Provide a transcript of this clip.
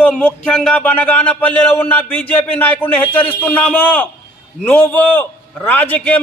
ముఖ్యంగా బనగానపల్లిలో ఉన్న బీజేపీ నాయకుడిని హెచ్చరిస్తున్నాము, నువ్వు రాజకీయం.